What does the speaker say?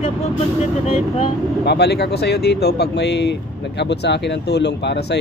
Ka po pagdadrive ha. Babalik ako sa iyo dito pag may nag-abot sa akin ng tulong para sa